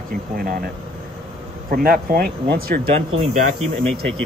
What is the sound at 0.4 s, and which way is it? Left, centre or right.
Speech, right.